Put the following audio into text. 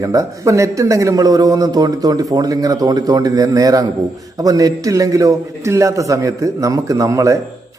ഇപ്പൊ നെറ്റ് ഉണ്ടെങ്കിൽ നമ്മൾ ഓരോന്നും തോണ്ടി തോണ്ടി ഫോണിൽ ഇങ്ങനെ തോണ്ടി തോണ്ടി നേരാങ്ങ് പോകും. അപ്പൊ നെറ്റ് ഇല്ലെങ്കിലോ, നെറ്റില്ലാത്ത സമയത്ത് നമുക്ക് നമ്മളെ